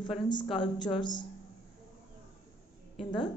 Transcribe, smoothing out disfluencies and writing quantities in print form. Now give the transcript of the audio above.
Different sculptures in the.